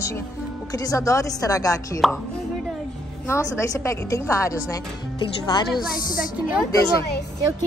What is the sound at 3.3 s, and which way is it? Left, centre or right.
A woman's voice, centre.